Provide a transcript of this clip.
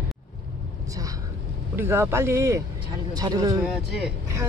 자, 우리가 빨리 자리를 비워줘야지.